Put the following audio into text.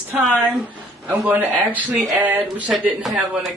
Time I'm going to actually add, which I didn't have on the